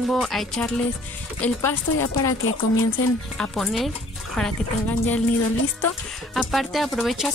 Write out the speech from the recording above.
A echarles el pasto ya para que comiencen a poner, para que tengan ya el nido listo. Aparte aprovecho.